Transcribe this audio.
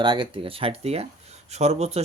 আগের থেকে 60 থেকে সর্বোচ্চ।